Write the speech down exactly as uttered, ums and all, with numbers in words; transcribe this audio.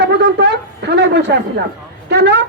পর্যন্ত থানায় বসে আছিলাম। কেন?